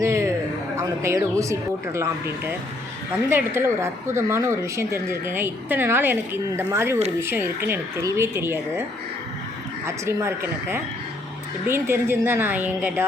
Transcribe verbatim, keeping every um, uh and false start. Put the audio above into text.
அவனுக்கு கையோட ஊசி போட்டுடலாம் அப்படின்ட்டு வந்த இடத்துல ஒரு அற்புதமான ஒரு விஷயம் தெரிஞ்சிருக்குங்க. இத்தனை நாள் எனக்கு இந்த மாதிரி ஒரு விஷயம் இருக்குதுன்னு எனக்கு தெரியவே தெரியாது. ஆச்சரியமாக இருக்குது எனக்கு. இப்படின்னு தெரிஞ்சிருந்தால் நான் எங்கள் டா.